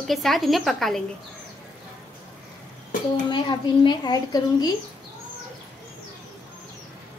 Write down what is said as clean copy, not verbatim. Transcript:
के साथ इन्हें पका लेंगे। तो मैं अब इनमें ऐड करूँगी।